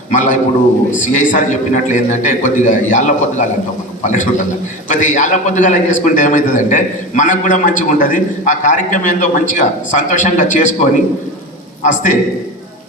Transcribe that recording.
మళ్ళీ ఇప్పుడు CI sir చెప్పినట్లు ఏంటంటే కొద్దిగా యాళ్ళ పొద్దుగాల అంటాం మనం పల్లెటూళ్ళలో. కొద్దిగా యాళ్ళ పొద్దుగాల చేసుకుంటే ఏమవుతుందంటే మనకు కూడా మంచిగా ఉంటుంది. ఆ కార్యక్రమం ఏందో మంచిగా సంతోషంగా చేసుకొని వస్తే.